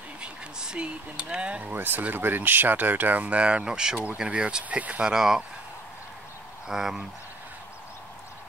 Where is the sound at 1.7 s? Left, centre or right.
Right.